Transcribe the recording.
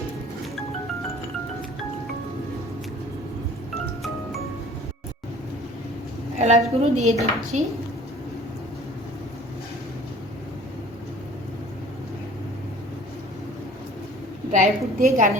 এলাচ গুঁড়ো দিয়ে দিচ্ছি। ড্রাই ফ্রুট দিয়ে।